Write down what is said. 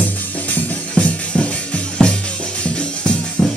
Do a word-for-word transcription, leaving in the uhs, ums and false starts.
(no speech)